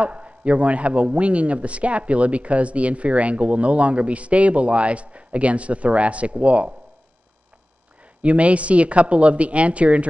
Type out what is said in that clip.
You're going to have a winging of the scapula because the inferior angle will no longer be stabilized against the thoracic wall. You may see a couple of the anterior